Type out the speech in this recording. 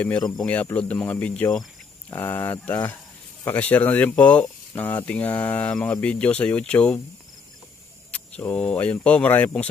Meron pong i-upload ng mga video. At pakishare na din po ng ating mga video sa YouTube. So ayun po, marami pong